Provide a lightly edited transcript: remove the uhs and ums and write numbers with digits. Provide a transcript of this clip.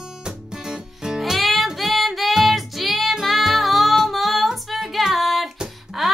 And then there's Jim, I almost forgot.